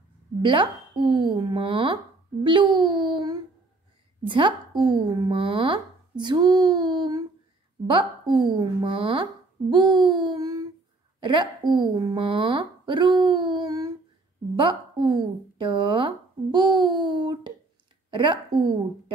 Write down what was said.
ब्ल उ म ब्लूम, झ उ म झूम, ब उ म बूम, र उ म रूम, ब उ ट बूट, र उ.